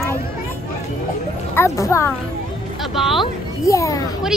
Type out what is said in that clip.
A ball. A ball? Yeah. What do